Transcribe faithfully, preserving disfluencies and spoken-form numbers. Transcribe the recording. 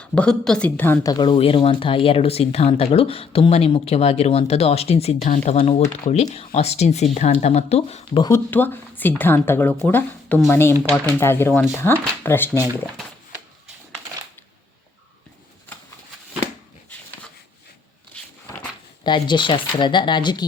ಬಹುತ್ವ ಸಿದ್ಧಾಂತಗಳು ಇರುವಂತಹ ಎರಡು ಸಿದ್ಧಾಂತಗಳು ತುಂಬಾ ಮುಖ್ಯವಾಗಿರುವಂಥದ್ದು. ಆಸ್ಟಿನ್ ಸಿದ್ಧಾಂತವನ್ನು ಓದ್ಕೊಳ್ಳಿ. ಆಸ್ಟಿನ್ ಸಿದ್ಧಾಂತ ಮತ್ತು ಬಹುತ್ವ ಸಿದ್ಧಾಂತಗಳು ಕೂಡ ತುಂಬಾ ಇಂಪಾರ್ಟೆಂಟ್ ಆಗಿರುವಂತಹ ಪ್ರಶ್ನೆಯಾಗಿದೆ. ರಾಜ್ಯಶಾಸ್ತ್ರದ ರಾಜಕೀಯ.